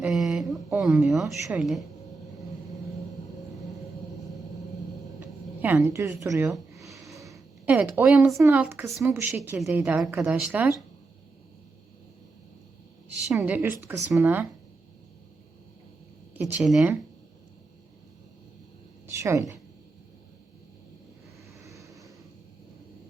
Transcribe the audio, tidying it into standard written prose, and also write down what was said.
olmuyor. Şöyle. Yani düz duruyor. Evet, oyamızın alt kısmı bu şekildeydi arkadaşlar. Şimdi üst kısmına geçelim. Şöyle.